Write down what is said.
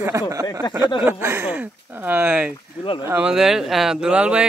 আমাদের দুলাল ভাই।